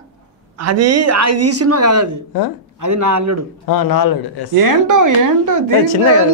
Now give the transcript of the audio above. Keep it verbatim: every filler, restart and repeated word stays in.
అది అది ఈ సినిమా కాదు, అది అది నా అల్లుడు. నా అల్లుడు. ఏంటో ఏంటో చిన్న.